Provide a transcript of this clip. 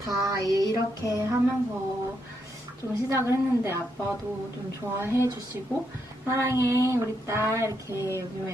다 이렇게 하면서 좀 시작을 했는데 아빠도 좀 좋아해 주시고 사랑해 우리 딸 이렇게 요즘에.